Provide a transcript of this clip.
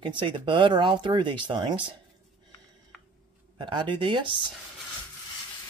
You can see the butter all through these things. But I do this.